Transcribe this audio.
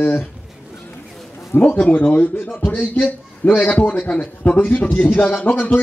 Moke mwena ũyũ, no tũrĩ aingĩ, nĩ wega tuonekane tondũ ithuĩ tũtiĩhithaga no kana.